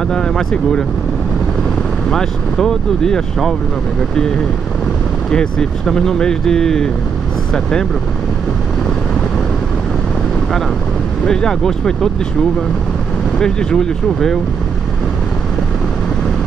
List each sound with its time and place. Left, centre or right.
0.1 s speech: centre
2.0 s speech: centre
5.3 s speech: centre
11.2 s speech: centre
13.4 s speech: centre